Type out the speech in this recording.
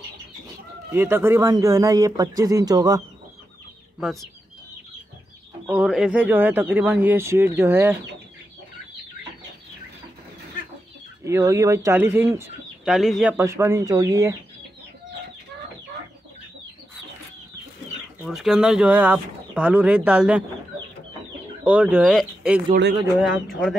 ये तकरीबन जो है ना ये 25 इंच होगा बस। और ऐसे जो है तकरीबन ये शीट जो है ये होगी भाई 40 इंच, 40 या 55 इंच होगी ये। और उसके अंदर जो है आप बालू रेत डाल दें और जो है एक जोड़े को जो है आप छोड़ दें।